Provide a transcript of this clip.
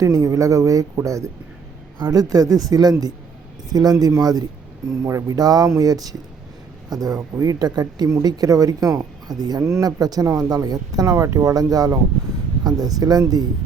நீங்கள் விலகவே கூடாது. அடுத்தது சிலந்தி. சிலந்தி மாதிரி விடாமுயற்சி. அதை வீட்டை கட்டி முடிக்கிற வரைக்கும் அது என்ன பிரச்சனை வந்தாலும், எத்தனை வாட்டி உடஞ்சாலும் அந்த சிலந்தி.